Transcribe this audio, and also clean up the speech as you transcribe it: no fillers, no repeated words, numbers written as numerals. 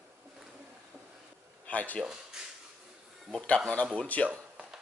2 triệu. Một cặp nó là 4 triệu.